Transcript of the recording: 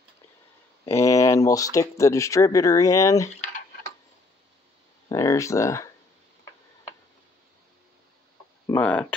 And we'll stick the distributor in. There's my